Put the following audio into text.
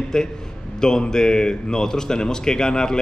Donde nosotros tenemos que ganarle.